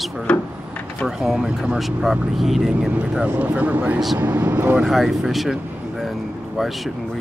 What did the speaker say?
For home and commercial property heating, and we thought, well, if everybody's going high efficient, then why shouldn't we